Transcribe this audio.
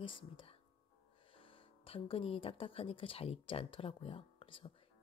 하겠습니다. 당근이 딱딱하니까 잘 익지 않더라고요. 그래서.